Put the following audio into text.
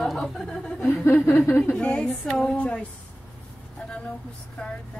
Okay, so I don't know whose card.